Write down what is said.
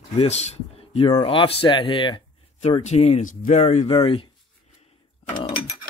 This, your offset here, 13, is very, very